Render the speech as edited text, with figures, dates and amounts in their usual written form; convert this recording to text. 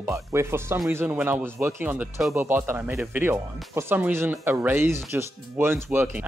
Bug, where for some reason when I was working on the TurboBot that I made a video on, for some reason arrays just weren't working.